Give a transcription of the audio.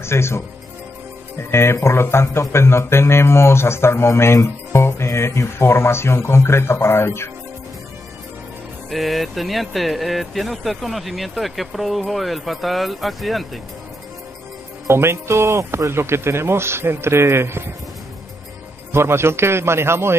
Acceso. Por lo tanto, pues no tenemos hasta el momento información concreta para ello. Teniente, ¿tiene usted conocimiento de qué produjo el fatal accidente? Momento, pues lo que tenemos entre información que manejamos.